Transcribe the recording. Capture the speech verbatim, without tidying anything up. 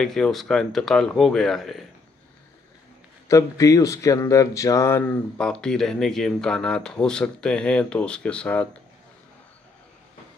कि उसका इंतकाल हो गया है, तब भी उसके अंदर जान बाकी रहने के इम्कानात हो सकते हैं, तो उसके साथ।